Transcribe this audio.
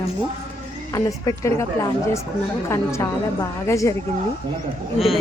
అన్ఎక్స్పెక్టెడ్గా ప్లాన్ చేసుకున్నాము, కానీ చాలా బాగా జరిగింది. ఇంటి.